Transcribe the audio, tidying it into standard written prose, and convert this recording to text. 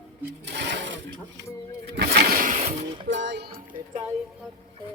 อยู่ไกลแต่ใจฮักแท้